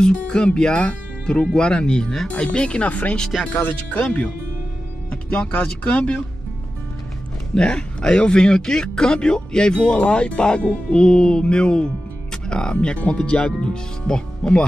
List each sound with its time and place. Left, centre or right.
0.6 s speech: left
2.8 s speech: left
7.5 s speech: left
9.9 s speech: left
12.7 s speech: left